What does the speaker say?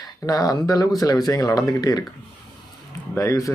ஏன்னா அந்த அளவுக்கு சில விஷயங்கள் நடந்துக்கிட்டே இருக்குது. தயவு.